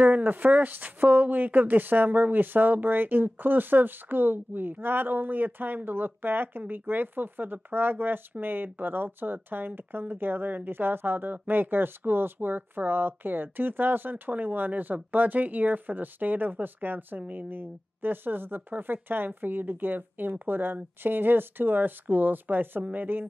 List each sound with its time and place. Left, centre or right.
0.0 s speech: right